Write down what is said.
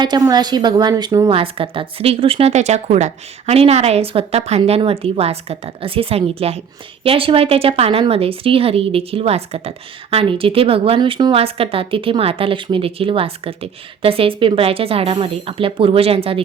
पिंपळाच्या मुळाशी भगवान विष्णू वास करतात, श्रीकृष्ण त्याच्या खोडात आणि नारायण स्वतः फांद्यांवरती वास करतात असे सांगितले आहे. याशिवाय त्याच्या पानांमध्ये श्रीहरी देखील वास करतात आणि जिथे भगवान विष्णू वास करतात तिथे माता लक्ष्मी देखील वास करते. तसेच पिंपळाच्या झाडामध्ये आपल्या पूर्वजांचा देखील.